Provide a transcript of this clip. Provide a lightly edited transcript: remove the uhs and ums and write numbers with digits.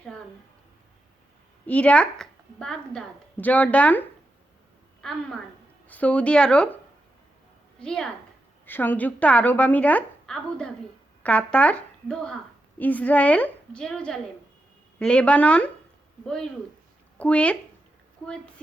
Tehran. Iraq. Baghdad. Jordan. Amman. Saudi Arab. Riyadh. সংযুক্ত আরব আমিরাত। Abu Dhabi. Qatar. Doha. Israel. Jerusalem. Lebanon. Beirut. Kuwait. Kuwait.